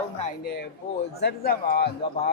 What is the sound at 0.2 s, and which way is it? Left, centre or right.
A man's voice, centre.